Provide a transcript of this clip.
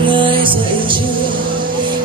Ơi dậy chưa?